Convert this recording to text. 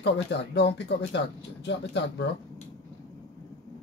Pick up the tag. Don't pick up the tag. Drop the tag, bro.